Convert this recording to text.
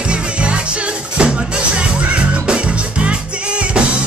Reaction, unattractive, the way that you're acting.